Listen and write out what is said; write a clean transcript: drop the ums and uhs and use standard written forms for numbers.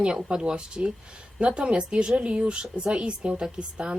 Upadłości. Natomiast jeżeli już zaistniał taki stan,